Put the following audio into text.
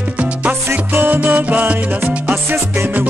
Así como bailas, así es que me